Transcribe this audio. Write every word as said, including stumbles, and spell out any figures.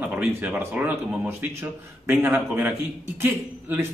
La provincia de Barcelona, como hemos dicho, vengan a comer aquí. ¿Y qué les